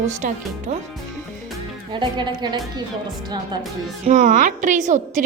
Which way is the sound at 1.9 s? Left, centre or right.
Centre.